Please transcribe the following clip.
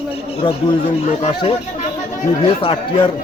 ওরা দুইজন লোক আসে, টিভিএস আরটিআর।